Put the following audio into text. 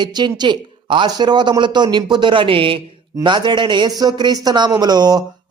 హెచ్చించి ఆశీర్వాదములతో నింపుదురని నజరేయుడైన యేసుక్రీస్తు నామములో.